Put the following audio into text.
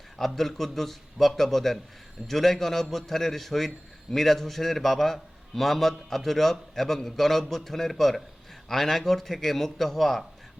আব্দুল কুদ্দুস বক্তব্য দেন। জুলাই গণঅভ্যুত্থানের শহীদ মিরাজ হোসেনের বাবা মোহাম্মদ আব্দুর রব এবং গণঅভ্যুত্থানের পর আয়নাঘর থেকে মুক্ত হওয়া।